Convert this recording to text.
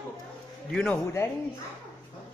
Do you know who that is?